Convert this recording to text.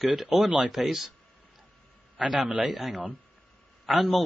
Good. Oh, and lipase. And amylase. Hang on. And